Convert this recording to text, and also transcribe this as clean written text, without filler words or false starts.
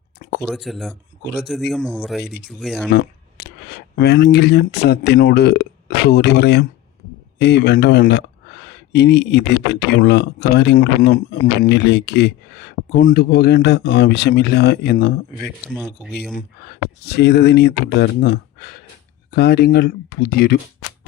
കുറച്ചല്ല, കുറച്ചധികം ഓവറായിരിക്കുകയാണ്. വേണമെങ്കിൽ ഞാൻ സത്യനോട് സോറി പറയാം. ഏയ് വേണ്ട വേണ്ട, ഇനി ഇതേപ്പറ്റിയുള്ള കാര്യങ്ങളൊന്നും മുന്നിലേക്ക് കൊണ്ടുപോകേണ്ട ആവശ്യമില്ല എന്ന് വ്യക്തമാക്കുകയും ചെയ്തതിനെ തുടർന്ന് കാര്യങ്ങൾ പുതിയൊരു.